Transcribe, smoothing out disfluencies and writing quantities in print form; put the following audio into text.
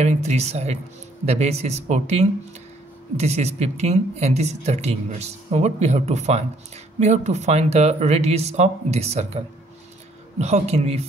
Having three sides. The base is 14, this is 15, and this is 13 units. Now what we have to find? We have to find the radius of this circle. Now how can we